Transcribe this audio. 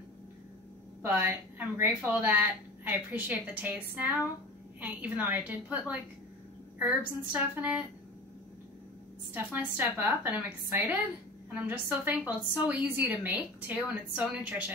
But I'm grateful that I appreciate the taste now, and even though I did put like herbs and stuff in it, it's definitely a step up, and I'm excited, and I'm just so thankful. It's so easy to make too, and it's so nutritious.